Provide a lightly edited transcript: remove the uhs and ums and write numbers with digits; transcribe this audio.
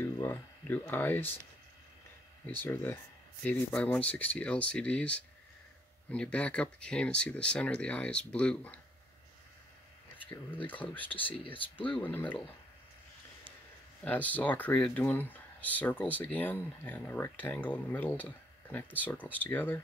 To do eyes. These are the 80 by 160 LCDs. When you back up, you can't even see the center of the eye is blue. You have to get really close to see. It's blue in the middle. This is all created doing circles again and a rectangle in the middle to connect the circles together.